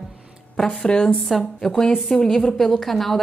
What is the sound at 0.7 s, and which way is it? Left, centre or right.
Speech, centre.